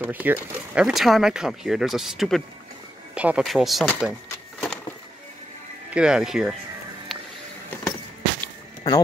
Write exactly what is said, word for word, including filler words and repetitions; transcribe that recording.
Over here. Every time I come here, there's a stupid Paw Patrol something. Get out of here. And all.